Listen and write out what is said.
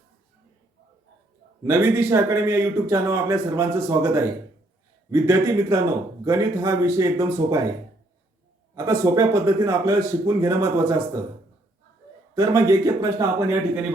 नवी दिशा अकॅडमी या यूट्यूब चॅनलवर आपल्या सर्वांचं स्वागत आहे. विद्यार्थी मित्रांनो, गणित हा विषय एकदम सोपा आहे. आता सोप्या पद्धतीने आपल्याला शिकून घेणं महत्त्वाचं असतं. तर मग एक एक प्रश्न आपण या ठिकाणी.